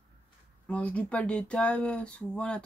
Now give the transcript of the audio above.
Bon, je dis pas le détail, souvent la